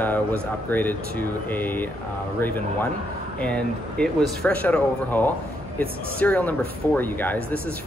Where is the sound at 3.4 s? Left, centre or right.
Centre.